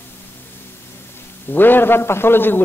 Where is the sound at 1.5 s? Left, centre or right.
Left.